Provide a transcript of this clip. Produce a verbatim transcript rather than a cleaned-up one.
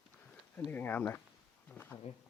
อันนี้ก็งามนะ